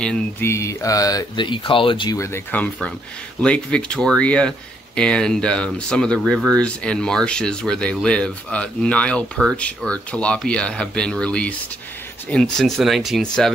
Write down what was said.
In the ecology where they come from. Lake Victoria and some of the rivers and marshes where they live, Nile perch or tilapia have been released since the 1970s.